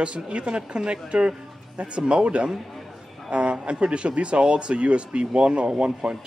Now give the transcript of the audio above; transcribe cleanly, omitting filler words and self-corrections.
There's an Ethernet connector. That's a modem. I'm pretty sure these are also USB 1 or 1.2.